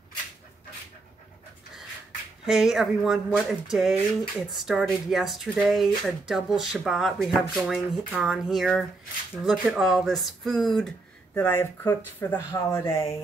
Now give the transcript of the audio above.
Hey everyone, what a day. It started yesterday, a double Shabbat we have going on here. Look at all this food that I have cooked for the holiday.